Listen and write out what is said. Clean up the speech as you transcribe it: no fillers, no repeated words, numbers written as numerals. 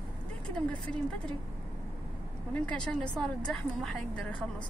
ليه كده مقفلين بدري؟ ولا يمكن عشان اللي صارت زحمة ما حيقدروا يخلصوا.